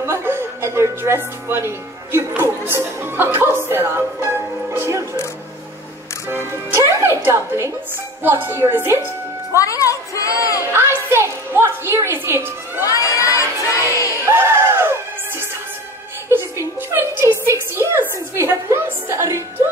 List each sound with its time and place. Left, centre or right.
0.0 s music: right
2.1 s speech: right
6.3 s speech: right
8.2 s a woman's voice: right
9.6 s speech: left
10.7 s a sound: right
11.5 s a woman's voice: right
12.8 s crowd: left
14.2 s a sound: right
16.3 s a sound: right
18.3 s speech: right